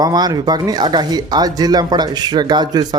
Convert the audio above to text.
હવામાન વિભાગની આગાહી. આ જિલ્લામાં પડશે ગાજવીજ.